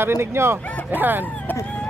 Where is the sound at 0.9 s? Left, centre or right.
Right.